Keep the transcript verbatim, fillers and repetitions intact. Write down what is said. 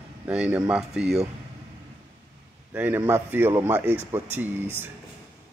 They ain't in my field. They ain't in my field or my expertise.